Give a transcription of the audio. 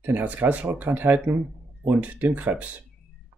den Herz-Kreislauf-Krankheiten und dem Krebs.